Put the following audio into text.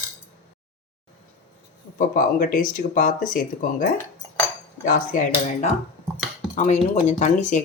உப்பை உங்கள் டேஸ்ட்டுக்கு பார்த்து சேர்த்துக்கோங்க, ஜாஸ்தி ஆகிட வேண்டாம். நாம் இன்னும் கொஞ்சம் தண்ணி.